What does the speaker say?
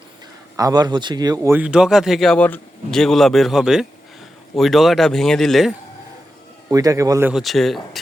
আবার হচ্ছে গিয়ে ওই ডগা থেকে আবার যেগুলা বের হবে ওই ডগাটা ভেঙে দিলে ওইটাকে বলে হচ্ছে।